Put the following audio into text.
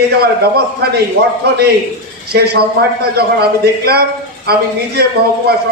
যাওয়ার ব্যবস্থা নেই, অর্থ নেই। সেই সংবাদটা যখন আমি দেখলাম, আমি নিজে মহকুমা।